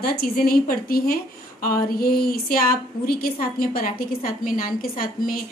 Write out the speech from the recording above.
चीज़ें नहीं पड़ती हैं। और ये इसे आप पूरी के साथ में, पराठे के साथ में, नान के साथ में।